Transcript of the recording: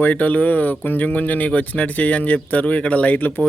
పోయేటోళ్ళు కొంచెం కొంచెం నీకు వచ్చినట్టు చెయ్యి అని చెప్తారు. ఇక్కడ లైట్లు.